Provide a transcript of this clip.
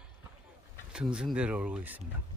등선대를 오르고 있습니다.